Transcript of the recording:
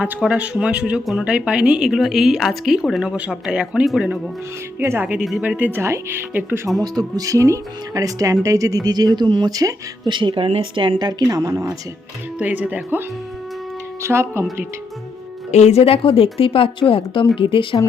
কাজ করার সময় সুযোগ কোনোটাই পাইনি। এগুলো এই আজকেই করে নেবো, সবটাই এখনই করে নেবো, ঠিক আছে। আগে দিদির বাড়িতে যাই, একটু সমস্ত গুছিয়ে নিই। আর স্ট্যান্ডটাই যে দিদি যেহেতু মোছে, তো সেই কারণে স্ট্যান্ডটা আর কি নামানো আছে। তো এই যে দেখো সব কমপ্লিট। এই যে দেখো দেখতেই পাচ্ছ একদম গেটের সামনে।